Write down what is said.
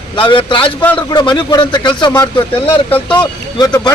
ನಾವು ಇವತ್ತು ರಾಜ್ಯಪಾಲರು ಕೂಡ ಮನವಿ ಕೊಡೋಂಥ ಕೆಲಸ ಮಾಡ್ತೀವಿ. ಇವತ್ತು ಎಲ್ಲರೂ ಕಲ್ತು ಇವತ್ತು.